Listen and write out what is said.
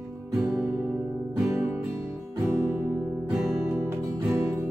(no speech)